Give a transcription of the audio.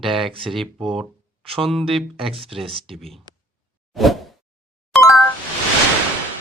Desk report, Sandwip express TV.